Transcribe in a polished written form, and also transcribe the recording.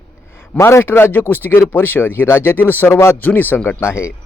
महाराष्ट्र राज्य कुस्तीगीर परिषद ही राज्यातील सर्वात जुनी संघटना आहे.